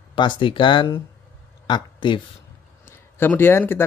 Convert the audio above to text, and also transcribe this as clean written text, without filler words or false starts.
Pastikan aktif. Kemudian kita